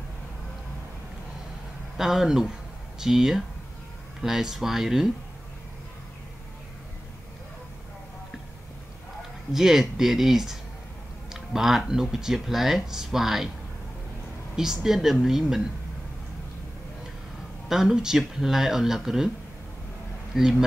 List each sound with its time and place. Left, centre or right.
2.0 s speech: centre
9.5 s speech: centre
14.5 s speech: centre
17.6 s speech: centre
20.3 s speech: centre